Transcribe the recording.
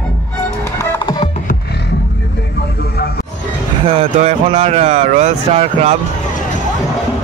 তো এখন আর royal star club.